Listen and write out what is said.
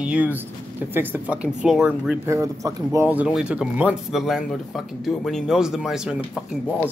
Used to fix the fucking floor and repair the fucking walls. It only took a month for the landlord to fucking do it when he knows the mice are in the fucking walls.